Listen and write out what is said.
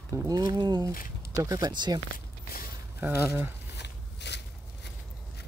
Mình cũng cho các bạn xem.